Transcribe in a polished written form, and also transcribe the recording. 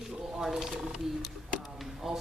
Visual artists that would be also.